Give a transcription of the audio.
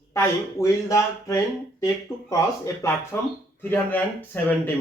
Time will the train take to cross a platform 370?